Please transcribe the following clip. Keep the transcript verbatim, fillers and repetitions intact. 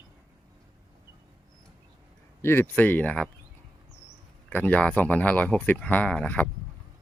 ยี่สิบสี่ นะครับ กันยา สองพันห้าร้อยหกสิบห้า นะครับ